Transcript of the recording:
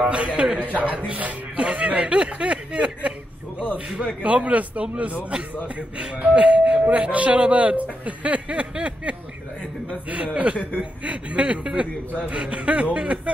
يعني الشحاتين خلاص مات وخلاص كفاية كده. Homeless homeless. ال homeless كده. وريحه الشرابات. ريحه الناس هنا المترو فيديو مش عارف ال homeless.